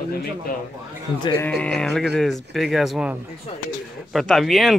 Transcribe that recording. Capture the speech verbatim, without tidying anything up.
Damn, look at this big ass one. Pero está bien.